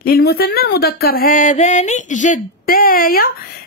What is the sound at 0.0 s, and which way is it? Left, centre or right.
A woman's voice, left.